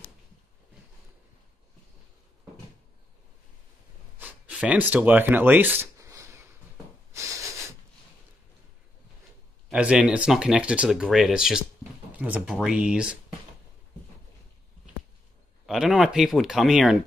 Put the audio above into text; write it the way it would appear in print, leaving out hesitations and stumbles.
Fan's still working at least. As in, it's not connected to the grid, it's just, there's a breeze. I don't know why people would come here and